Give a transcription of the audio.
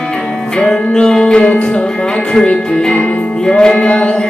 Never know will come a creeping in your life.